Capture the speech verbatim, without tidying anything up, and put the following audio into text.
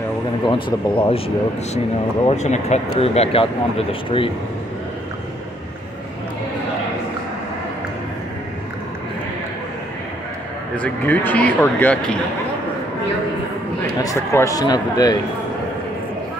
Yeah, we're gonna go into the Bellagio Casino, but we're just gonna cut through back out onto the street. Is it Gucci or Gucky? That's the question of the day.